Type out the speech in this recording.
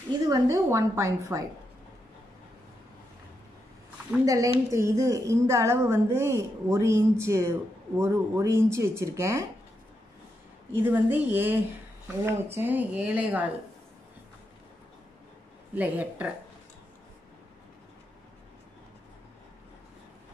இது வந்து 1.5. இந்த லென்த்து இது இந்த அளவு வந்து ஒரு இன்ச்சு ஒரு இன்ச்சு வச்சுருக்கேன். இது வந்து எவ்வளோ வச்சேன், 7.25 இல்லை 8.5.